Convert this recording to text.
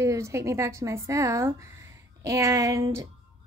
To take me back to my cell, and